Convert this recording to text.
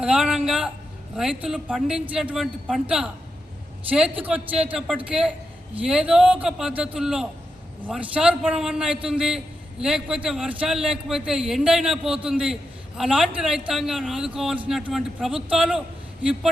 ప్రధానంగా రైతులు పండించినటువంటి పంట చేతికొచ్చేటప్పటికే ఏదో ఒక పద్ధతుల్లో వర్షార్పణం అన్న అవుతుంది, లేకపోతే వర్షాలు లేకపోతే ఎండైనా పోతుంది. అలాంటి రైతాంగాన్ని ఆదుకోవాల్సినటువంటి ప్రభుత్వాలు.